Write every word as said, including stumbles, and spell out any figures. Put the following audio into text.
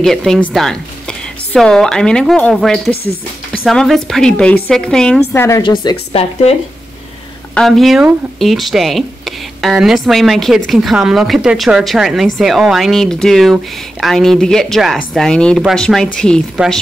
Get things done. So I'm gonna go over it. This is, some of it's pretty basic things that are just expected of you each day. And this way my kids can come look at their chore chart and they say, oh, I need to do, I need to get dressed, I need to brush my teeth, brush